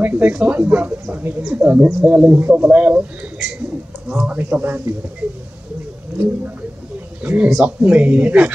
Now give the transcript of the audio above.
នេះលេងសុំណា អូនេះសុំណាទៀតសពនេះ។